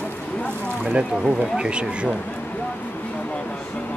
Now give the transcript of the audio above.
Milet ho ver keşe jon.